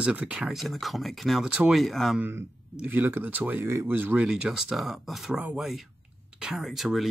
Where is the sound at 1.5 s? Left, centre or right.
Centre.